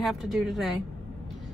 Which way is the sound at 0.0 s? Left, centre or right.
Centre.